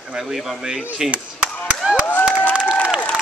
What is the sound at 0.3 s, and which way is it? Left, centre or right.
Speech, centre.